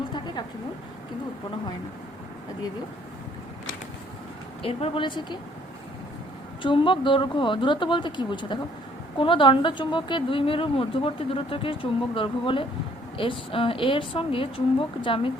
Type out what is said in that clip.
থাকে, কাক্ষিমূল কিন্তু উৎপন্ন হয় না, দিয়ে দিও। এরপর বলেছে কি, চুম্বক দৈর্ঘ্য দূরত্ব বলতে কি বুঝো? দেখো, কোনো দণ্ড চুম্বকের দুই মেরুর মধ্যবর্তী দূরত্বকে চুম্বক দৈর্ঘ্য বলে। এর সঙ্গে চুম্বক জ্যামিতি।